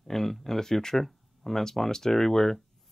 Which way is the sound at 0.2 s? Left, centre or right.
Centre.